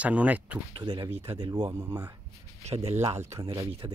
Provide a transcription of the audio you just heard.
Non è tutto della vita dell'uomo, ma c'è dell'altro nella vita.